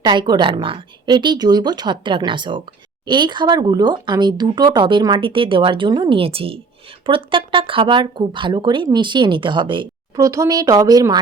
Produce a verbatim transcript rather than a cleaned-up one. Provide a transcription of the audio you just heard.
Trichoderma, এটি জৈব ছত্রাকনাশক। এই খাবারগুলো আমি দুটো টবের মাটিতে দেওয়ার জন্য নিয়েছি। প্রত্যেকটা খাবার খুব ভালো করে মিশিয়ে নিতে হবে। প্রথমে টবের।